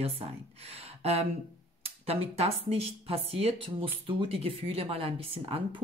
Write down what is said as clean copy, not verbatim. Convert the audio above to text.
Sein. Damit das nicht passiert, musst du die Gefühle mal ein bisschen anpushen.